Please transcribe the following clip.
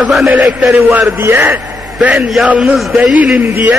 Melekleri var diye, ben yalnız değilim diye.